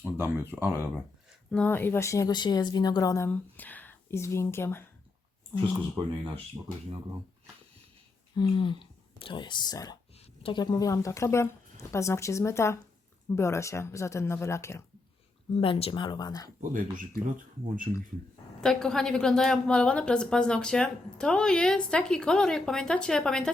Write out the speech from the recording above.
Oddamy jutro, ale dobra. No i właśnie jego się je z winogronem i z winkiem. Wszystko zupełnie inaczej smakuje z winogron. To jest ser. Tak jak mówiłam, tak robię. Paznokcie zmyte. Biorę się za ten nowy lakier. Będzie malowane. Podaj duży pilot, włączymy film. Tak, kochani, wyglądają pomalowane paznokcie. To jest taki kolor, jak pamiętacie.